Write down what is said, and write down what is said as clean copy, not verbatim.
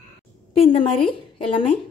இப்போ இந்த மாதிரி எல்லாமே.